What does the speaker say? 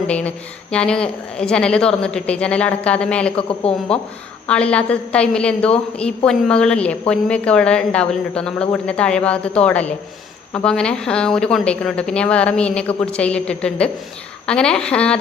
കൊണ്ടേണ്. ഞാൻ ജനൽ തുറന്നിട്ടിട്ട് ജനലടക്കാതെ മേലേക്കൊക്കെ പോകുമ്പോൾ ആളില്ലാത്ത ടൈമിൽ എന്തോ ഈ പൊന്മകളില്ലേ, പൊന്മയൊക്കെ അവിടെ ഉണ്ടാവലുണ്ട് കേട്ടോ. നമ്മളെ വീടിന്റെ താഴെ ഭാഗത്ത് തോടല്ലേ. അപ്പോൾ അങ്ങനെ ഒരു കൊണ്ടേക്കണുണ്ട്. പിന്നെ ഞാൻ വേറെ മീനിനൊക്കെ പിടിച്ച് അതിലിട്ടിട്ടുണ്ട്. അങ്ങനെ.